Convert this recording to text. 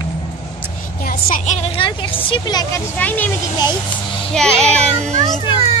Ja, ze ruiken echt super lekker, dus wij nemen die mee. Ja, en...